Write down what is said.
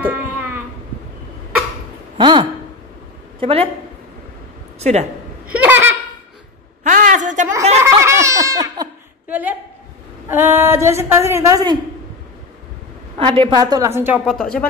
Tuh. Hah? Coba lihat. Sudah. Hah, sudah cabut kan? Coba lihat. Coba sini, taruh sini, taruh sini. Adik batuk langsung copot tok. Coba.